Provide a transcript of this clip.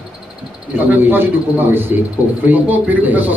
Tu as fait 3 jours de coma. Were sick for 3 Ils n'ont pas opéré pour faire days.